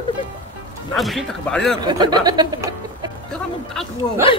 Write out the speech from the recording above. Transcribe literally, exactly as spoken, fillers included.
나도 싫다. 그 말이라 그거 하지 마. 내가 한번 딱 그거.